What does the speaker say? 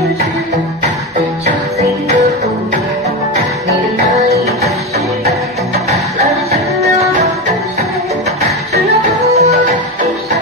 (no speech)